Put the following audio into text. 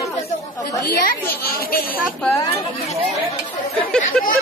Iya. Sabar.